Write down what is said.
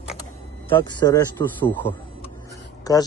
Так все решту сухо. Каже,